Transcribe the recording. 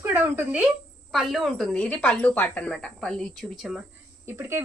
కూడా ఉంటుంది, పళ్ళు ఉంటుంది. ఇది పళ్ళు పార్ట్ అనమాట. పళ్ళు ఇది చూపించమ్మా. ఇప్పటికే.